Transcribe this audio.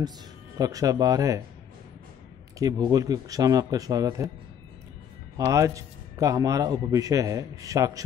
कक्षा 12 के भूगोल की कक्षा में आपका स्वागत है। आज का हमारा उपविषय है साक्षर।